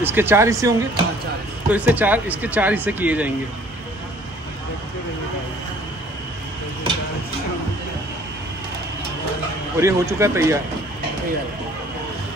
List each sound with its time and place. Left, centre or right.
0.0 s speech: centre
9.8 s speech: centre